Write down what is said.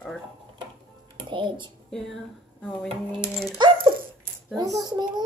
Our page. Yeah. Oh, we need this.